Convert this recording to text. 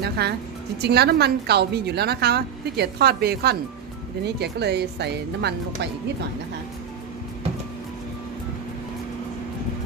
นะคะ จริงๆแล้วน้ำมันเก่ามีอยู่แล้วนะคะ ที่เกียรทอดเบคอนทีนี้เกียรก็เลยใส่น้ำมันลงไปอีกนิดหน่อยนะคะ